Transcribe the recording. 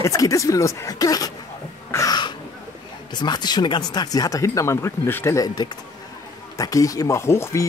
Jetzt geht es wieder los. Geh weg. Das macht sie schon den ganzen Tag. Sie hat da hinten an meinem Rücken eine Stelle entdeckt. Da gehe ich immer hoch wie